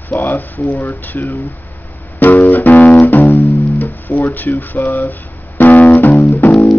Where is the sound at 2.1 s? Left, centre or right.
Left.